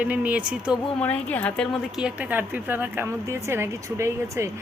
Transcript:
টেনে নিয়েছি, তবুও মনে হয় কি হাতের মধ্যে কি একটা কাঠপিঁপড়া কামড় দিয়েছে নাকি ছুটেই গেছে।